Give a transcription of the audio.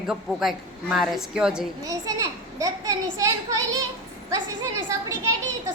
ગપ્પુ કાંઈક મારે છે, કયો જઈ. મેં છે ને દફતરની સેલ ખોલી, પછી છે ને સપડી કાઢી તો.